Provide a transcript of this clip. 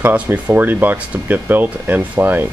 Cost me 40 bucks to get built and flying.